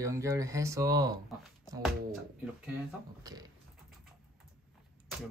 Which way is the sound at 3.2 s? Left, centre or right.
Centre.